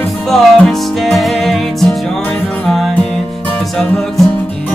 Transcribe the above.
Foreign state to join the line, 'cause I looked.